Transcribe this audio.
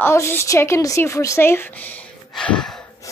I was just checking to see if we're safe.